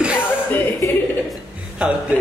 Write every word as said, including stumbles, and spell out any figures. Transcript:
House day. House day.